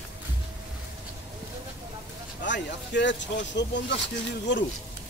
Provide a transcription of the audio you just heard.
ভাই আজকে 650 কেজির গরু।